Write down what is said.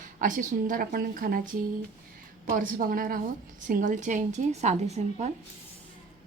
अशी सुंदर आपण खणाची पर्स बघणार आहोत, सिंगल चेनची, साधी सिंपल.